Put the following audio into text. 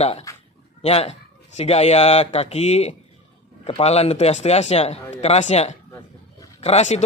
Nya, siga aya kaki, kepala nu teas-teasnya, kerasnya. Keras itu.